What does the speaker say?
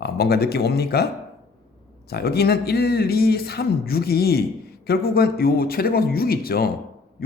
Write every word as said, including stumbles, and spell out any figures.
아, 뭔가 느낌 옵니까? 자, 여기는 일, 이, 삼, 육이 결국은 요 최대 공약수 육 있죠.